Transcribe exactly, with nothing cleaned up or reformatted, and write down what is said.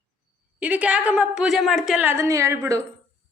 ಇದಕ್ಕೆ ಯಾಕಮ್ಮ ಪೂಜೆ ಮಾಡ್ತೀಯಲ್ಲ, ಅದನ್ನ ಹೇಳ್ಬಿಡು.